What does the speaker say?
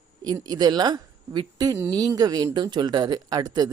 இதெல்லாம் விட்டு நீங்க வேண்டும் சொல்கிறாரு. அடுத்தது.